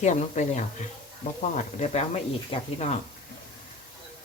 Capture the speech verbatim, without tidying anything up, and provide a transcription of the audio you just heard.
ทียมลงไปแล้วค่ะบ่พอเดี๋ยวไปเอามาอีกจ้ะพี่น้อง